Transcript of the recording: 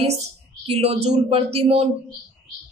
Kilo joule प्रति मोल।